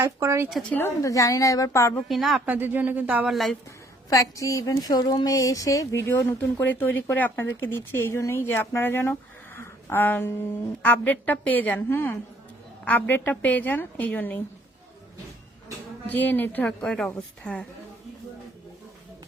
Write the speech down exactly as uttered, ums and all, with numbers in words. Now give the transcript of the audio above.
Live করার ইচ্ছা ছিল, কিন্তু জানি না এবার পারবো কিনা। আপনাদের জন্য কিন্তু আবার live factory even শোরুমে এসে ভিডিও নতুন করে তৈরি করে আপনাদেরকে দিচ্ছি, এই জন্যই যে আপনারা যেন আপডেটটা পেয়ে যান। হুম, আপডেটটা পেয়ে যান এই জন্যই। যে নেটওয়ার্কের অবস্থা।